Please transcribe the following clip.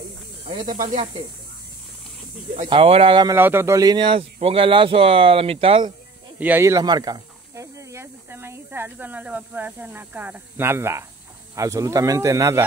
Ahí te pandeaste. Ahora hágame las otras dos líneas, ponga el lazo a la mitad y ahí las marca. Ese día si usted me dice algo no le va a poder hacer en la cara. Nada, absolutamente nada.